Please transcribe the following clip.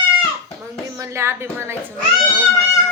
मग मी म्हणले, अभि म्हणायचं नाही, भाऊ म्हणायचं.